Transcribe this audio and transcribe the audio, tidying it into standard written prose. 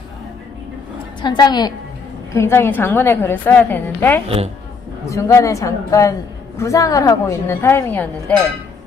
천장에 굉장히 장문의 글을 써야 되는데 예. 중간에 잠깐 구상을 하고 있는 타이밍이었는데.